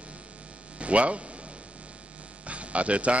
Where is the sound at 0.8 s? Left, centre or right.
Right.